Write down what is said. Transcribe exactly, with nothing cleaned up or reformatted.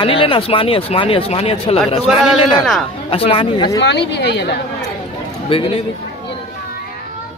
आसमानी लेना, आसमानी आसमानी आसमानी अच्छा लग रहा है। आसमानी लेना, आसमानी है, आसमानी भी है ये। बैगनी भी।